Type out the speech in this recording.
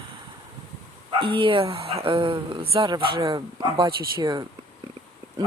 І зараз вже бачачи.